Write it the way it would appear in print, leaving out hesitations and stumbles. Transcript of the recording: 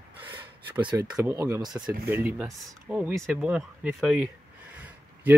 Je sais pas si ça va être très bon. Oh, regarde ça, cette belle limace. Oh oui, c'est bon, les feuilles. Il y a